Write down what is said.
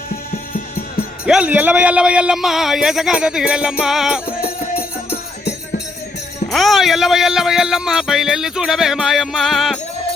ఎల్లవ ఎల్లవ ఎల్లమ్మ ఏసగాద తీరెల్లమ్మ. ఎల్లవ ఎల్లవ ఎల్లమ్మ బయలెల్లి చూడవే మాయమ్మ.